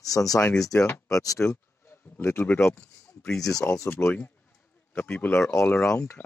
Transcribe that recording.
Sunshine is there, but still little bit of breeze is also blowing. The people are all around.